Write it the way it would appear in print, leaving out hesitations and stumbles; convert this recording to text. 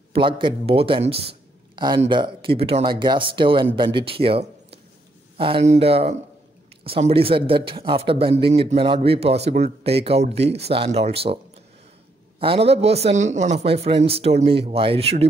plug at both ends and keep it on a gas stove and bend it here. And somebody said that after bending it may not be possible to take out the sand also. Another person, one of my friends, told me, why should you